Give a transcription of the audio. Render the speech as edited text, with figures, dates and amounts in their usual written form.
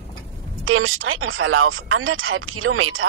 Dem Streckenverlauf 1,5 Kilometer.